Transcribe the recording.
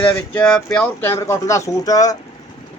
دے وچ pure cambric cotton دا suit.